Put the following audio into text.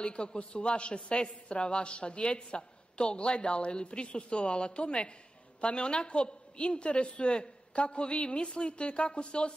Kako su vaše sestra, vaša djeca to gledala ili prisustvovala tome, pa me onako interesuje kako vi mislite, kako se